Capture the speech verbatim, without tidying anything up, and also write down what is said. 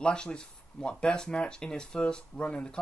Lashley's like best match in his first run in the